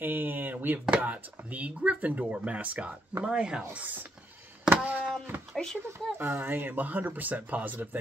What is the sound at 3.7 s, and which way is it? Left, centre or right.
Speech, right.